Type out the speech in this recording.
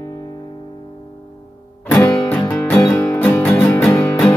(no speech)